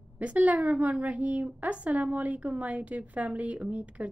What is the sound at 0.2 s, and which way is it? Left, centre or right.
A woman's voice, right.